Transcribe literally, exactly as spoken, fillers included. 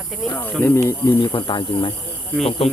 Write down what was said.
นี่มีมีมีคนตายจริงไหม มีจริง